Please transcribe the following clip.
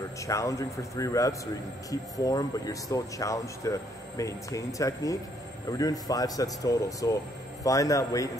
Are challenging for 3 reps where you can keep form, but you're still challenged to maintain technique. And we're doing 5 sets total. So find that weight and